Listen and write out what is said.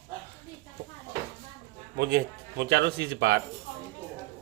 ผมจะลด40 บาท